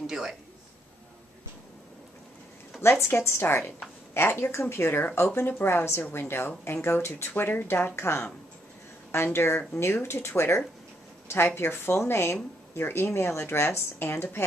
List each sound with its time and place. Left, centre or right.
0.0 s a man's voice: centre
2.8 s speech: left
7.2 s speech: left